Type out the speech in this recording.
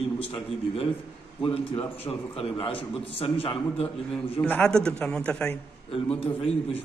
مستعدين لذلك، والانطلاق ان شاء الله في القريب العاجل. ما تستنيش على المدة لأن العدد نتاع المنتفعين. المنتفعين.